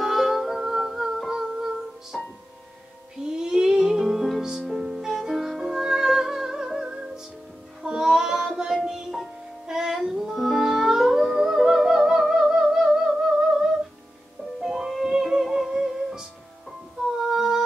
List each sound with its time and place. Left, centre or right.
0.0 s music: centre
2.1 s music: centre
3.2 s music: centre